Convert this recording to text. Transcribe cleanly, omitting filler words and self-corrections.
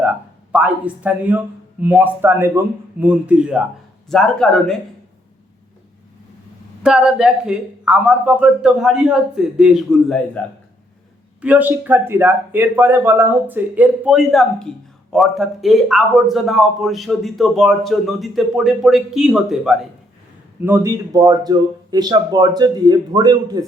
পায় স্থানীয় মস্তান এবং মন্ত্রীরা, যার কারণে তারা দেখে আমার পকেট তো ভারী হচ্ছে, দেশ গুল্লায় যাক। প্রিয় শিক্ষার্থীরা, এরপরে বলা হচ্ছে এর পরিণাম কি, অর্থাৎ এই আবর্জনা অপরিশোধিত বর্জ্য নদীতে পড়ে পড়ে কি হতে পারে। নদীর বর্জ্য, এসব বর্জ্য দিয়ে ভরে উঠেছে।